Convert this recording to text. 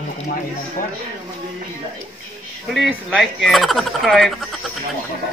Please like and subscribe.